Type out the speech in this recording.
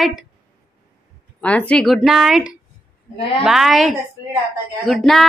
Manasvi, good night, bye, good night.